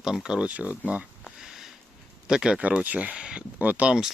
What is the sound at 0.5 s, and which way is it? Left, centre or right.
Speech, right.